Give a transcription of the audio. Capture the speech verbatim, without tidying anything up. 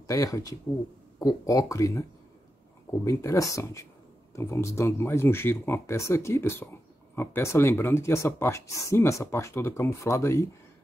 Terra, tipo cor ocre, né? Uma cor bem interessante. Então vamos dando mais um giro com a peça aqui, pessoal. A peça, lembrando que essa parte de cima, essa parte toda camuflada aí,